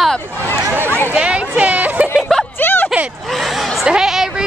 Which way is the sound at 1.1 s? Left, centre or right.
Right.